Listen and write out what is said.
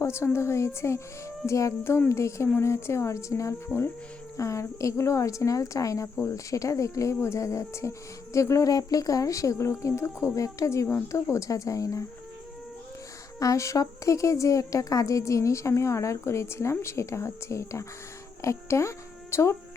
পছন্দ হয়েছে যে একদম দেখে মনে হচ্ছে অরিজিনাল ফুল। আর এগুলো অরিজিনাল চায়না ফুল, সেটা দেখলেই বোঝা যাচ্ছে। যেগুলো রেপ্লিকার সেগুলো কিন্তু খুব একটা জীবন্ত বোঝা যায় না। আর সব থেকে যে একটা কাজের জিনিস আমি অর্ডার করেছিলাম সেটা হচ্ছে এটা একটা ছোট্ট।